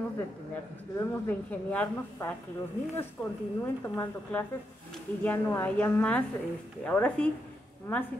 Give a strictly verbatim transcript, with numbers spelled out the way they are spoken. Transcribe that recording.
Detenernos, debemos de ingeniarnos para que los niños continúen tomando clases y ya no haya más, este, ahora sí, más.